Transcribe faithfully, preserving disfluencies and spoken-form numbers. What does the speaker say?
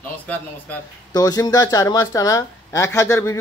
নমস্কার নমস্কার। তো অসীমদা, চার মাস টানা এক হাজার বিবি।